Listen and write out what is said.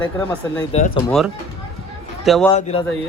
कार्यक्रम असेल ना इथं समोर, तेव्हा दिला जाईल.